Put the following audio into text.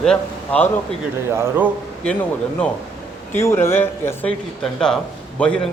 ಆರೋಪಿಗಳು ಯಾರು ಎನ್ನುವುದನ್ನು ತೀವ್ರವೇ SIT ತಂಡ ಬಹಿರಂಗ.